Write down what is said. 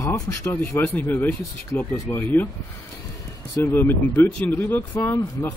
Hafenstadt, ich weiß nicht mehr welches, ich glaube, das war hier, sind wir mit dem Bötchen rübergefahren nach